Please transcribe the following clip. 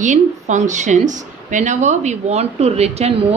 In functions, whenever we want to return more